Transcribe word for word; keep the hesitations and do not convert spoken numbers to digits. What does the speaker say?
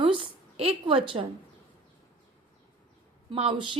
एकवचन. मावशी.